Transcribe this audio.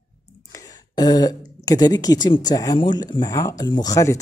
كذلك يتم التعامل مع المخالطين.